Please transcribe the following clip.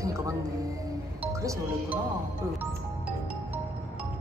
그러니까 맞네. 그래서 놀랬구나. 그리고.